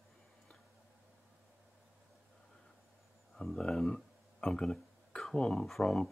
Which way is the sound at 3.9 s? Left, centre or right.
Centre.